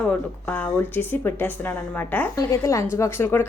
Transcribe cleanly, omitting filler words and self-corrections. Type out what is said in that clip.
ఒలిచేసి పెట్టేస్తున్నాను అనమాట. వాళ్ళకైతే లంచ్ బాక్సులు కూడా.